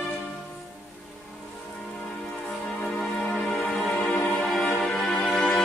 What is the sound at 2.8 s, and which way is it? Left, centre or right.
Music, centre.